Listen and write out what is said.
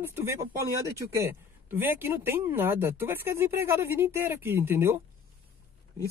Se tu vem pra Paulinhada, tio, quer? Tu vem aqui, não tem nada. Tu vai ficar desempregado a vida inteira aqui, entendeu?